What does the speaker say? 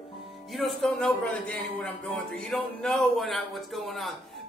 You just don't know, Brother Danny, what I'm going through. You don't know what's going on.